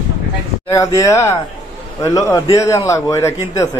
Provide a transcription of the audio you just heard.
টাকা দিয়ে ওই দিয়ে দেন লাগবো, এটা কিনতেছে।